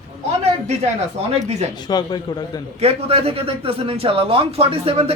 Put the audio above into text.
অনেক ডিজাইন আছে, অনেক ডিজাইন। সোহাগ ভাই, ডাক দেন। কে কোথায় থেকে দেখতেছেন ইনশাআল্লাহ। লং 47।